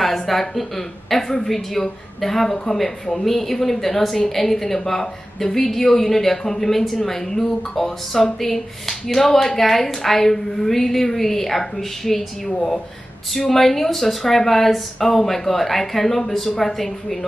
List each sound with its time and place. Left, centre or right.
0.0 s speech: centre